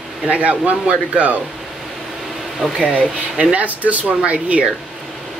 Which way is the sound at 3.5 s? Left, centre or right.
Right.